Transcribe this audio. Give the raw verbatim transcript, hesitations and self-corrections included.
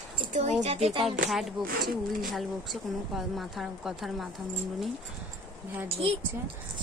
ও বেকার ভ্যাট বকছে, উল ঝাল বকছে, কোনো মাথার কথার মাথা মুন্ডু নেই, ভ্যাট বকছে।